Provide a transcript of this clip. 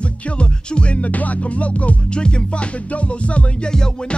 A killer, shooting the Glock, I'm loco, drinking vodka Dolo, selling yayo when